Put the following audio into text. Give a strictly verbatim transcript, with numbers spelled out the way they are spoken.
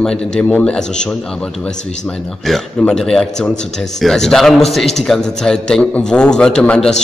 Gemeint in dem Moment, also schon, aber du weißt, wie ich es meine. Ja. Nur mal die Reaktion zu testen. Also Ja, genau. daran musste ich die ganze Zeit denken, wo würde man das